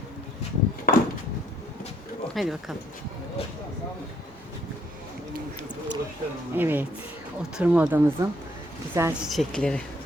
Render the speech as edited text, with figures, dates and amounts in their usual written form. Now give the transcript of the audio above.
Hadi bakalım. Evet, oturma odamızın güzel çiçekleri.